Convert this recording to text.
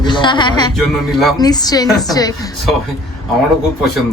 বাড়ির জন্য নিলাম। নিশ্চয়ই নিশ্চয়ই, সবাই আমারও খুব পছন্দ।